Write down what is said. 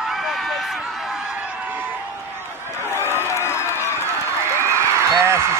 Pass is